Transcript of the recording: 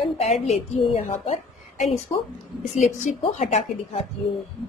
Pad लेती हूँ यहाँ पर एंड इसको, इस लिपस्टिक को हटा के दिखाती हूँ।